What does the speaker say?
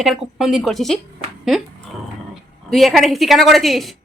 এখানে কোন দিন করছিস? হুম, তুই এখানে হিসি কেন করেছিস?